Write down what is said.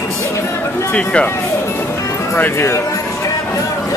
Teacups, right here.